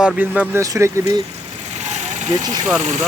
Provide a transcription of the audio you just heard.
Bilmem ne, sürekli bir geçiş var burada.